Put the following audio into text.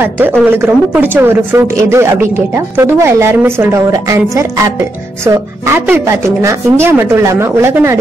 பார்த்து உங்களுக்கு ரொம்ப பிடிச்ச ஒரு ஃப்ரூட் எது அப்படின்னு கேட்டா பொதுவா எல்லாருமே சொல்ற ஒரு answer apple. So apple பாத்தீங்கன்னா இந்தியா மட்டும் இல்லாம உலக நாடு.